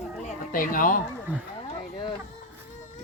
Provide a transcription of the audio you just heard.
เต็งเอา ไปเด้อ